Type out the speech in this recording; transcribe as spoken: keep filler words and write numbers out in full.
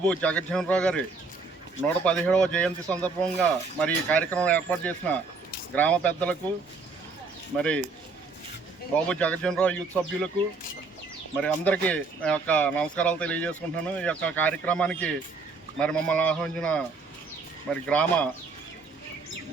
బాబు జగజ్జీవనరావు గారి నూట పదిహేడవ జయంతి సందర్భంగా మరి ఈ కార్యక్రమం ఏర్పాటు చేసిన గ్రామ పెద్దలకు, మరి బాబు జగజ్జీవనరావు యూత్ సభ్యులకు, మరి అందరికీ నా యొక్క నమస్కారాలు తెలియజేసుకుంటున్నాను. ఈ యొక్క కార్యక్రమానికి మరి మమ్మల్ని ఆహ్వానించిన మరి గ్రామ.